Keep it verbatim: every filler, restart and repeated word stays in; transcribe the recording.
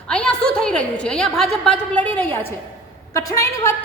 અહીંયા શું થઈ રહ્યું છે? અહીંયા ભાજપ ભાજપ લડી રહ્યા છે. કઠણાઈની વાત.